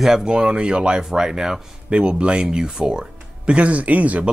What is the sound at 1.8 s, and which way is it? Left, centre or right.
Speech, right.